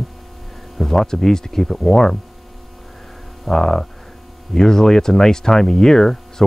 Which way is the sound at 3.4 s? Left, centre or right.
Centre.